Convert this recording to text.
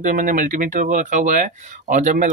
पे मैंने मल्टीमीटर को रखा हुआ है और जब मैं